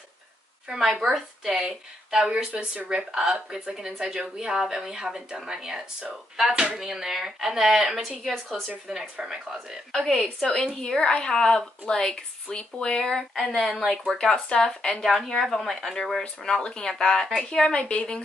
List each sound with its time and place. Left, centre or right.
0.7 s speech: centre
2.5 s speech: right
2.9 s speech: right
3.7 s speech: centre
6.8 s a woman's voice: centre
8.8 s speech: right
9.9 s a woman's voice: centre
14.2 s speech: centre
15.4 s speech: centre; by 18.2 s left